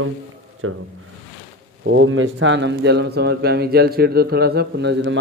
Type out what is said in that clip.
चलो। ओम स्थानम जलम समर्पयामि। जल छीट दो थोड़ा सा। पुनर्जन्म।